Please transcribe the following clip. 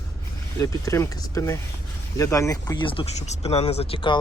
Для підтримки спини, для дальніх поїздок, щоб спина не затікала.